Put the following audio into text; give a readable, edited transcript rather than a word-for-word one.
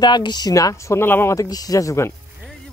दा गिसिना सरना लाबा माथो गिसि जाजोबगोन।